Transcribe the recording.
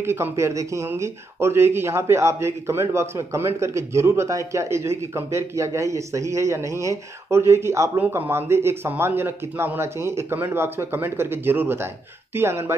कि कंपेयर देखी होंगी। और जो है कि यहाँ पे आप जो है कि कमेंट बॉक्स में कमेंट करके जरूर बताएं क्या ये जो है कि कंपेयर किया गया है ये सही है या नहीं है, और जो है कि आप लोगों का मानदेय एक सम्मानजनक कितना होना चाहिए, एक कमेंट बॉक्स में कमेंट करके जरूर बताएं। तो ये आंगनबाड़ी।